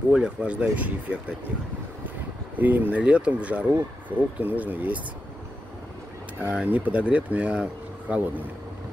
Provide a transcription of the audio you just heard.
Более охлаждающий эффект от них. И именно летом, в жару, фрукты нужно есть не подогретыми, а холодными.